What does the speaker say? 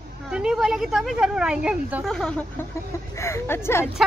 तू नहीं बोलेगी तो भी जरूर आएंगे हम तो। अच्छा। अच्छा।